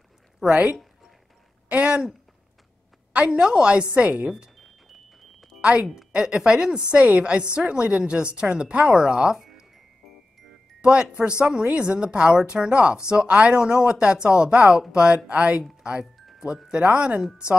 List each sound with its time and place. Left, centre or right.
0.4 s a woman's voice: centre
3.1 s a woman's voice: centre
5.6 s a woman's voice: centre
10.8 s a woman's voice: centre